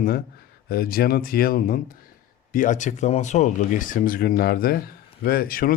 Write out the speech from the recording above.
Janet Yellen'ın bir açıklaması oldu geçtiğimiz günlerde ve şunu